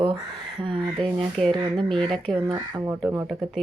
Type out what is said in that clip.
അതേ ഞാൻ കയറി വന്ന് മീനൊക്കെ ഒന്ന് അങ്ങോട്ടും ഇങ്ങോട്ടൊക്കെ.